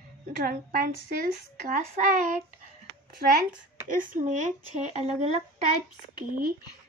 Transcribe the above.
Drawing pencils का set. Friends, इसमें 6 अलग अलग टाइप्स की।